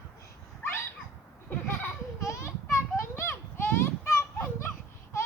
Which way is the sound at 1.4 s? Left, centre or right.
Left.